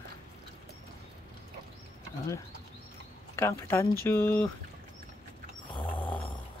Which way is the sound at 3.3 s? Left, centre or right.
Centre.